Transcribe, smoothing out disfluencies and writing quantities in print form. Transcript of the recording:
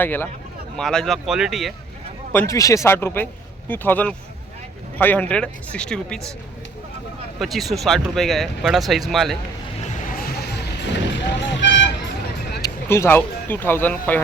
गेला. मालाला क्वालिटी आहे. 2560 रुपये, 2560 rupees, 2560 रुपये का है. बड़ा साइज माल है. 2500.